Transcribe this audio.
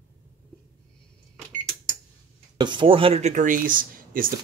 So 400 degrees is the